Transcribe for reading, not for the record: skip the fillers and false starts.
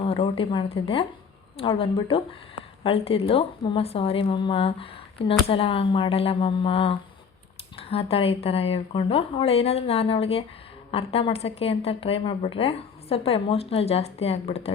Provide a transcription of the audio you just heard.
ರೋಟಿ ಮಾಡ್ತಿದ್ದೆ. ಅವಳು ಬಂದುಬಿಟ್ಟು ಅಳ್ತಿದ್ಲು, ಮಮ್ಮ ಸಾರಿ ಮಮ್ಮ, ಇನ್ನೊಂದು ಸಲ ಹಂಗೆ ಮಾಡಲ್ಲ ಮಮ್ಮ, ಆ ಥರ ಈ ಥರ ಹೇಳ್ಕೊಂಡು. ಅವಳು ಏನಾದರೂ ನಾನು ಅವಳಿಗೆ ಅರ್ಥ ಮಾಡ್ಸೋಕ್ಕೆ ಅಂತ ಟ್ರೈ ಮಾಡಿಬಿಟ್ರೆ ಸ್ವಲ್ಪ ಎಮೋಷ್ನಲ್ ಜಾಸ್ತಿ ಆಗಿಬಿಡ್ತಾಳೆ.